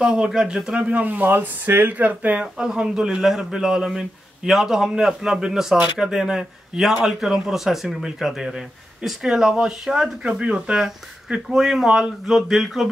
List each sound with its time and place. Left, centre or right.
0.0 s a man's voice: centre
1.0 s speech: right
2.4 s speech: centre
10.4 s a man's voice: centre